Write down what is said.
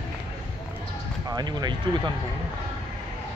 아, 아니구나. 이쪽에서 하는 거구나.